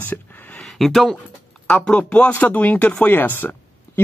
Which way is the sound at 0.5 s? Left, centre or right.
Centre.